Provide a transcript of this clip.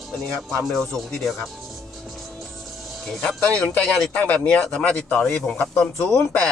ตัวนี้ครับความเร็วสูงทีเดียวครับ โอเคครับถ้าที่สนใจงานติดตั้งแบบนี้สามารถติดต่อได้ที่ผมครับต้น